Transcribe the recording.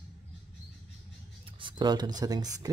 Scroll down setting screen.